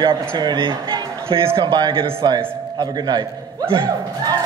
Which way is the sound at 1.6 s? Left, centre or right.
Right.